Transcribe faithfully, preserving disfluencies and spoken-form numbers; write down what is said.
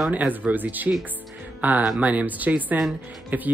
Known as Rosy Cheeks. Uh, my name's Jason. If you